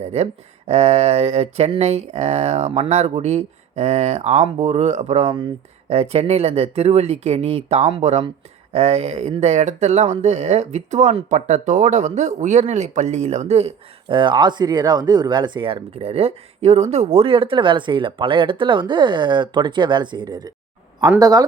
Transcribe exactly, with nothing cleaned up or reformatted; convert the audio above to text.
சென்னை, மன்னார்குடி, ஆம்பூர், அப்புறம் சென்னையில் இந்த திருவல்லிக்கேணி, தாம்பரம், இந்த இடத்தெல்லாம் வந்து வித்வான் பட்டத்தோடு வந்து உயர்நிலை பள்ளியில் வந்து ஆசிரியராக வந்து இவர் வேலை செய்ய ஆரம்பிக்கிறார். இவர் வந்து ஒரு இடத்துல வேலை செய்யலை, பல இடத்துல வந்து தொடர்ச்சியாக வேலை செய்கிறாரு. அந்த காலத்தில்.